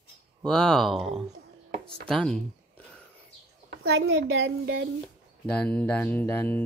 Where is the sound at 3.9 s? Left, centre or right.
Right.